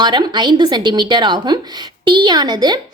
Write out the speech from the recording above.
ஆரம் 5 சென்டிமீட்டர் ஆகும். டி ஆனது